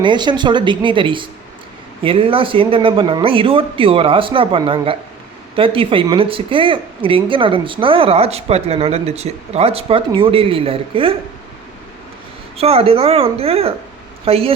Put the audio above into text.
நேஷன்ஸோட dignitaries எல்லாம் சேர்ந்து என்ன பண்ணாங்கன்னா 21 ஆசனா பண்ணாங்க 35 மினிட்ஸுக்கு. இது எங்கே நடந்துச்சுன்னா ராஜ்பாத்தில் நடந்துச்சு. ராஜ்பாத் நியூ டெல்லியில் இருக்குது. ஸோ அதுதான் வந்து ஹையஸ்ட்.